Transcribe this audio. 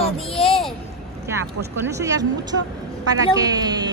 10. Ya, pues con eso ya es mucho para que...